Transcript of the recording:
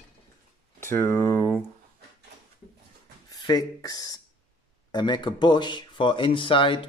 To fix and make a bush for inside